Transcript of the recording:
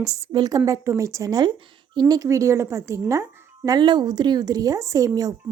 Welcome back to my channel. இன்றைக்கி வீடியோவில் பார்த்தீங்கன்னா நல்ல உதிரி உதிரியாக சேமியா உப்புமா.